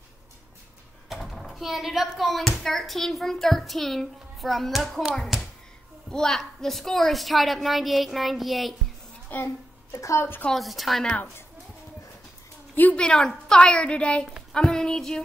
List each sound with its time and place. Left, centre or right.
1.0 s speech: centre
5.3 s a sound: centre
6.0 s speech: centre
9.3 s a woman's voice: left
9.9 s a woman's voice: left
10.5 s speech: centre
12.9 s a woman's voice: centre